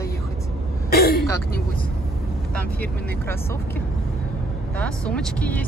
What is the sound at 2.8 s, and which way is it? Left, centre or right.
Speech, centre.